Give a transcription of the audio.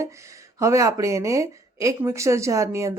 હવે આપણે એને એક મિક્સર જારની અંદર.